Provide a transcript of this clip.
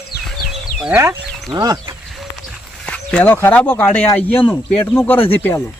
હે? હા. પેલો ખરાબો કાઢે આ ઈયનું પેટનું કરે છે પેલું.